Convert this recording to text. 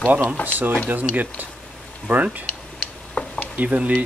Bottom so it doesn't get burnt. Evenly.